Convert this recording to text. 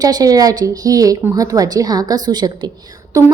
शरीराची ही एक महत्त्वाची हाक असू शकते.